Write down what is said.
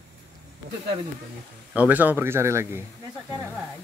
Besok cari juga besok. Oh, besok mau pergi cari lagi. Besok cari lagi.